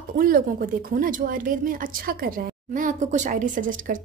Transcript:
उन लोगों को देखो ना जो आयुर्वेद में अच्छा कर रहे हैं। मैं आपको कुछ आईडी सजेस्ट करती।